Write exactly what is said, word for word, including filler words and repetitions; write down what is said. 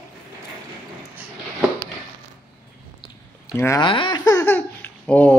Ah! Oh.